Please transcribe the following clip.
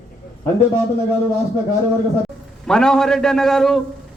అందే బాబన్న గారు రాష్ట్ర కార్యవర్గ మనోహర్ రెడ్డి అన్న గారు.